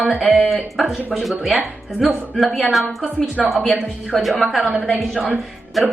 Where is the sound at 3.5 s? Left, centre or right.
Centre.